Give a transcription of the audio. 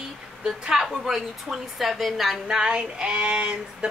The top will run you $27.99 and the